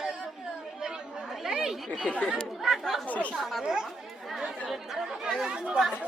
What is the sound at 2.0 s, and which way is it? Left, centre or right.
Speech, left.